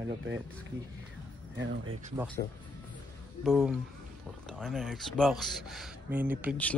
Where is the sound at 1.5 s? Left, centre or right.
Right.